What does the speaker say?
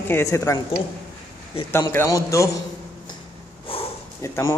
Que se trancó. Quedamos dos. Estamos.